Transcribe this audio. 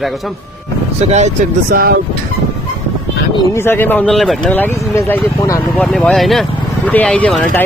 छौँ। So guys, check this out. हामी हिँडिसक्यौँ अञ्जनलाई भेट्नको लागि। इमेजलाई चाहिँ फोन हान्नुपर्ने भयो होइन, उतै आइज भनेर।